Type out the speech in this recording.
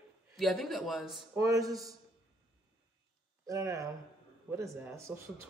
Yeah, I think that was. Or is this, I don't know. What is that? Social.